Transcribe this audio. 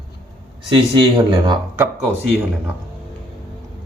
44 เท่านั้นแหละเนาะกับ94เท่านั้นแหละเนาะ